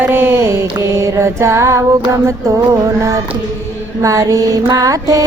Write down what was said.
રે, ઘેર જાવું ગમતું નથી. મારી માથે.